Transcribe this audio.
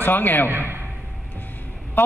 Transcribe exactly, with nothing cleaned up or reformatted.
Xóa nghèo.